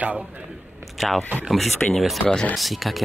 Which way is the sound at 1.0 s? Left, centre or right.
Centre.